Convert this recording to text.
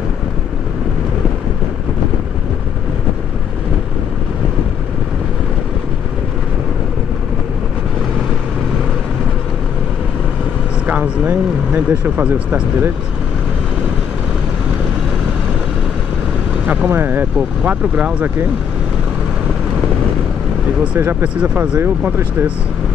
Os carros nem deixam eu fazer os testes direito. Ah, como é pouco, 4 graus aqui. E você já precisa fazer o contra-esterço.